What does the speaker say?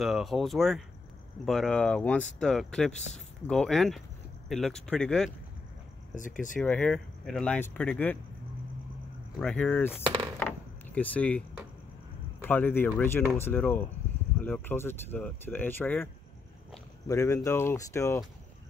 The holes were, but once the clips go in, it looks pretty good. As you can see right here, it aligns pretty good. Right here is, you can see probably the original was a little closer to the edge right here. But even though still